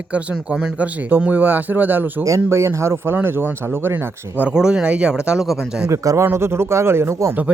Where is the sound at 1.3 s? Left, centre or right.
Right.